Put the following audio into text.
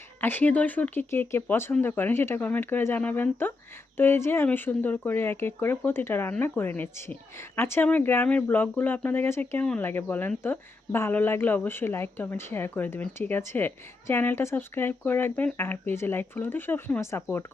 আর শীতল শুটকি কে কে পছন্দ করেন সেটা কমেন্ট করে জানাবেন তো। তো এই যে আমি সুন্দর করে এক এক করে প্রতিটা রান্না করে নিচ্ছি। আচ্ছা, আমার গ্রামের ব্লগগুলো আপনাদের কাছে কেমন লাগে বলেন তো? ভালো লাগলে অবশ্যই like, comment, share করে দেবেন, ঠিক আছে? চ্যানেলটা সাবস্ক্রাইব করে রাখবেন আর পেজে লাইক ফলো দিয়ে সবসময় সাপোর্ট।